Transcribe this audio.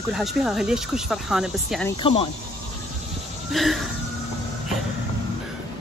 تقول هاش بيها ليش كلش فرحانة، بس يعني come on.